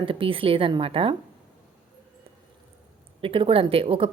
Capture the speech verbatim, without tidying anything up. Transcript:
అంత పీస్ లేదనమాట. ఇక్కడ కూడా అంతే, ఒక.